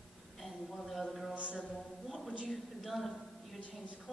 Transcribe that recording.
And one of the other girls said, well, what would you have done if you had changed clothes?